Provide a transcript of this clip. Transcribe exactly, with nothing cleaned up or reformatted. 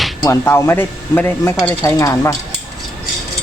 เหมือนเตาไม่ได้ไม่ได้ไม่ค่อยได้ใช้งานป่ะ